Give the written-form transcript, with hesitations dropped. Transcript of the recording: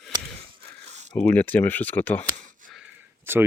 Ogólnie tniemy wszystko to, co